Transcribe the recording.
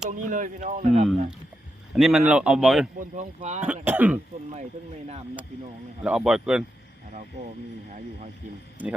ตรงนี้เลยพี่น้องนะครับ อันนี้มันเราเอาบ่อย บนท้องฟ้านะครับ ต้นไม้ต้นไม้น้ำนะพี่น้องนะครับ เราเอาบ่อยเกิน เราก็มีหาอยู่หากิน นี่ครับ